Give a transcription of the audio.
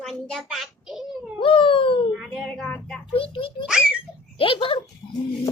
Tweet, tweet, tweet. এই।